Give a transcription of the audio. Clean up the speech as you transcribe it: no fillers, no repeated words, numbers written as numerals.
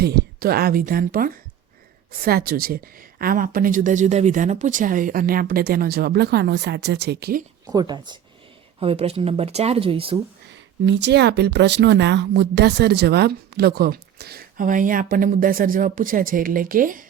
તો આ વિધાન પણ સાચું છે. આમ આપણને જુદા જુદા વિધાનો પૂછ્યા હોય અને આપણે તેનો જવાબ લખવાનો, સાચા છે કે ખોટા છે. હવે પ્રશ્ન નંબર 4 જોઈશું. નીચે આપેલ પ્રશ્નોના મુદ્દાસર જવાબ લખો. હવે અહીંયા આપણને મુદ્દાસર જવાબ પૂછ્યા છે, એટલે કે